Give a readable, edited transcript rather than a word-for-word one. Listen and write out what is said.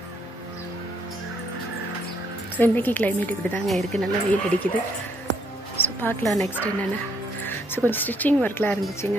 So இன்றைக்கி climate இப்படி தாங்க இருக்குது, நல்லா வெயில் அடிக்குது. ஸோ பார்க்கலாம் நெக்ஸ்ட் என்னென்ன. ஸோ கொஞ்சம் ஸ்டிச்சிங் ஒர்க்லாம் இருந்துச்சுங்க.